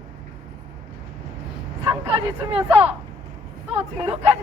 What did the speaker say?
상까지 주면서 또 증거까지.